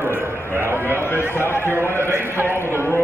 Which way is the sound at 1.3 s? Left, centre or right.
Left.